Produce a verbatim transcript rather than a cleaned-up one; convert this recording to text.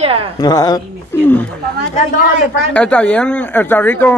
Está bien, está rico.